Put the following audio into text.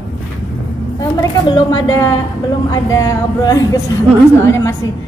Mereka belum ada obrolan ke sana, soalnya masih.